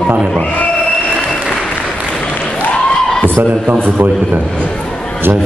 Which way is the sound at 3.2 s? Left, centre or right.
Right.